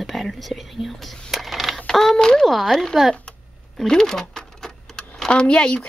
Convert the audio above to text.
The pattern is everything else. A little odd, but doable. Yeah, you.